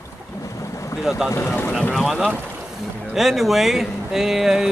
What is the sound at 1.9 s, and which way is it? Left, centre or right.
Speech, centre.